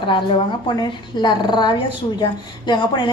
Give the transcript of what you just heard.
Le van a poner la rabia suya, le van a poner.